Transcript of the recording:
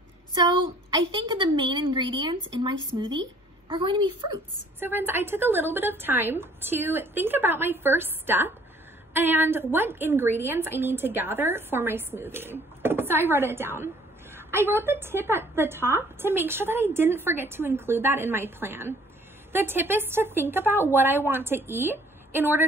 So I think the main ingredients in my smoothie are going to be fruits. So friends, I took a little bit of time to think about my first step and what ingredients I need to gather for my smoothie. So I wrote it down. I wrote the tip at the top to make sure that I didn't forget to include that in my plan. The tip is to think about what I want to eat in order